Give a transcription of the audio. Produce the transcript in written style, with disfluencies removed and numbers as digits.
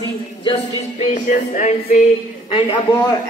Justice, patience and faith, and above.